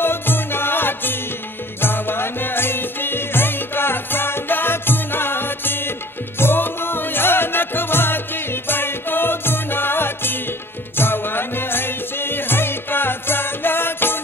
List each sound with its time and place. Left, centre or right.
0.0 s music: left